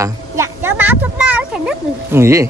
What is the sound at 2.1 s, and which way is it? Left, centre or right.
Speech, centre.